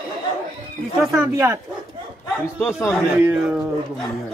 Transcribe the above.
Hristos a înviat! Hristos a înviat!